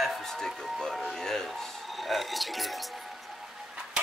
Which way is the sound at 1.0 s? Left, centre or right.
Centre.